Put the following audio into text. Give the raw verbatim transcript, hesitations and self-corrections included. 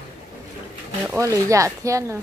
Ô lười dạ thiên.